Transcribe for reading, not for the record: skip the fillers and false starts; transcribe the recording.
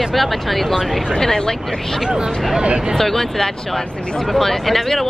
I forgot about Chinese Laundry, and I like their shoes. So we're going to that show, and it's gonna be super fun. And now we gotta